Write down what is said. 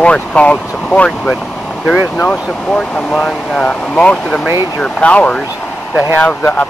It's called support, but there is no support among most of the major powers to have a